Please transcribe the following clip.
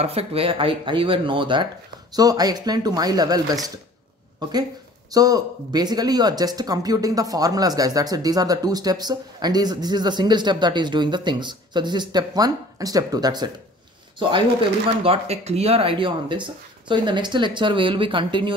Perfect way. I even know that. So I explained to my level best. Okay. So basically you are just computing the formulas, guys. That's it. These are the two steps, and this is the single step that is doing the things. So this is step 1 and step 2. That's it. So I hope everyone got a clear idea on this. So in the next lecture, we will be continuing.